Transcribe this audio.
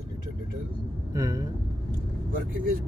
Little little. Working is.